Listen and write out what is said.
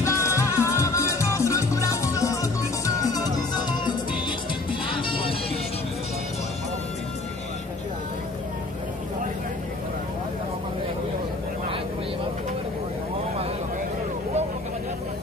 (no speech)